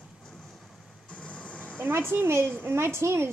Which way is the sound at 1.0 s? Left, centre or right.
Left.